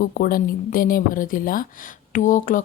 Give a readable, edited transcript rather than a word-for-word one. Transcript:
ಕೂಡ ನಿದ್ದೆನೇ ಬರೋದಿಲ್ಲ. 2 ಓ ಕ್ಲಾಕ್.